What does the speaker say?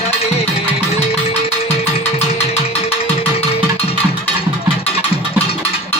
(no speech)